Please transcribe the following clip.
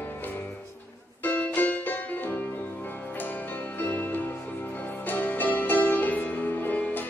(no speech)